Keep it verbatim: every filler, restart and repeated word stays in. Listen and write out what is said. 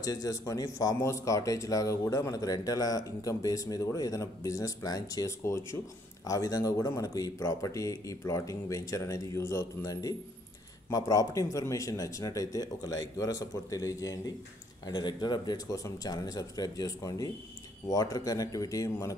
Purchase చేసుకొని farm house cottage లాగా కూడా మనకు rental income base మీద కూడా ఏదైనా బిజినెస్ ప్లాన్ చేసుకోవచ్చు. ఆ విధంగా కూడా మనకు ఈ ప్రాపర్టీ, ఈ ప్లాటింగ్ వెంచర్ అనేది యూజ్ అవుతుందండి. మా ప్రాపర్టీ ఇన్ఫర్మేషన్ నచ్చినట్టయితే ఒక లైక్ ద్వారా సపోర్ట్ తెలియజేయండి. And regular updates కోసం ఛానల్ని సబ్స్క్రైబ్ చేసుకోండి. వాటర్ కనెక్టివిటీ మనకు.